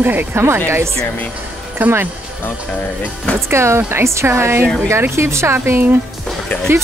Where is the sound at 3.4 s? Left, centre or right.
Right.